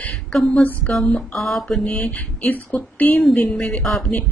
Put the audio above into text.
कम से कम आपने इसको 3 दिन में आपने।